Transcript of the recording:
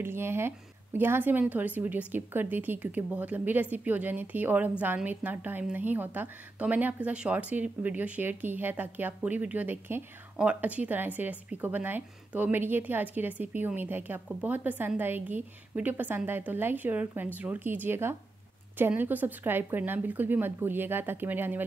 लिए हैं। यहाँ से मैंने थोड़ी सी वीडियो स्किप कर दी थी क्योंकि बहुत लंबी रेसिपी हो जानी थी और रमज़ान में इतना टाइम नहीं होता, तो मैंने आपके साथ शॉर्ट सी वीडियो शेयर की है ताकि आप पूरी वीडियो देखें और अच्छी तरह से रेसिपी को बनाएं। तो मेरी ये थी आज की रेसिपी, उम्मीद है कि आपको बहुत पसंद आएगी। वीडियो पसंद आए तो लाइक, शेयर और कमेंट ज़रूर कीजिएगा। चैनल को सब्सक्राइब करना बिल्कुल भी मत भूलिएगा ताकि मेरे आने वाली।